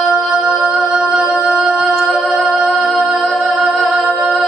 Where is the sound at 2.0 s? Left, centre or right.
Centre.